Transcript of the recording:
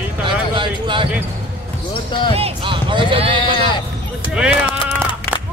来出来出来。 Good. 啊，RSL 这一分了。对啊。